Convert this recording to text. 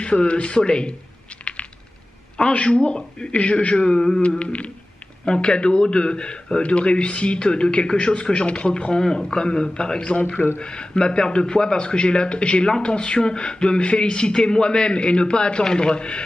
Soleil. Un jour, en cadeau de réussite, de quelque chose que j'entreprends, comme par exemple ma perte de poids, parce que j'ai l'intention de me féliciter moi-même et ne pas attendre.